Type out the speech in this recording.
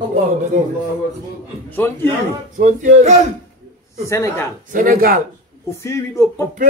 So on ƴeewi. So on ƴeewi. Sénégal. Sénégal. Ko feewi ɗo pop.